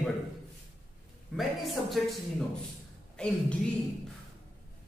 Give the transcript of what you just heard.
Many subjects he knows in deep.